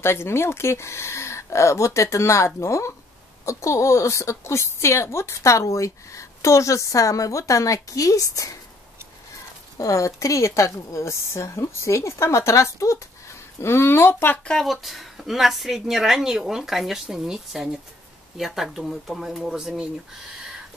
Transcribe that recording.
Один мелкий. Вот это на одном кусте, вот второй. То же самое. Вот она кисть. Три так, ну, средних там отрастут. Но пока вот на среднеранний он, конечно, не тянет. Я так думаю, по моему разумению.